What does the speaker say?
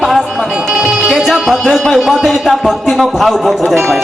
પારસમણી કે જ્યાં ભદ્રેશભાઈ ઉભા થઈ ત્યાં ભક્તિનો ભાવ ઉભો થઈ જાય ભાઈ.